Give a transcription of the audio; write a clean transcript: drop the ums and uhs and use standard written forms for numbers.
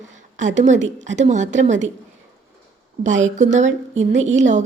അത് മതി, അത് മാത്രം മതി. ഭയക്കുന്നവൾ ഇന്ന് ഈ ലോക.